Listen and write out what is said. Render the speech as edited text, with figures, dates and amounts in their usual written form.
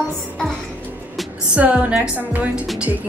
So next I'm going to be taking